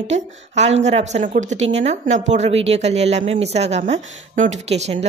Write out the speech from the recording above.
ஆளுங்கிற ஆப்ஷனை கொடுத்துட்டிங்கன்னா நான் போடுற வீடியோக்கள் எல்லாமே மிஸ் ஆகாமல் நோட்டிஃபிகேஷனில்.